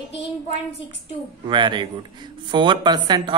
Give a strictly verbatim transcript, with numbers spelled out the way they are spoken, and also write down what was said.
Eighteen point six two. Very good. Four percent.